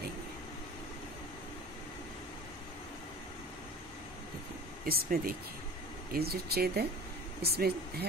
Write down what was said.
इसमें देखिए, ये जो छेद है इसमें है।